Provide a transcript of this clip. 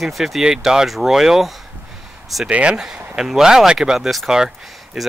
1958 Dodge Royal sedan, and what I like about this car is